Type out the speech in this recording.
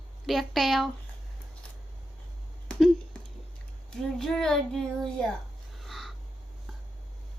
React అయ్యావు?